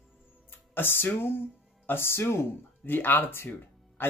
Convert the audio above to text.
Assume the attitude.